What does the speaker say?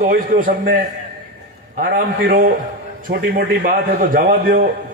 तो क्यो सबने, आराम थी रो, छोटी मोटी बात है तो जावा दियो।